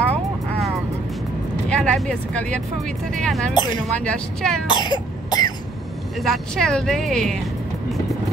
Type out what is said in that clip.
Yeah, that's basically it for we today, and then we're going home and just chill. It's a chill day.